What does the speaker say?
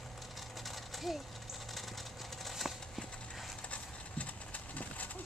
Hey.